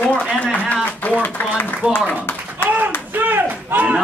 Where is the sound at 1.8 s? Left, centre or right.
Right.